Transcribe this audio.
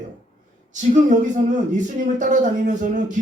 지금 여기서는 예수님을 따라다니면서는.